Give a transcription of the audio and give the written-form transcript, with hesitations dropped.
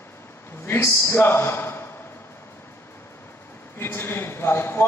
20 gram ethylene glycol.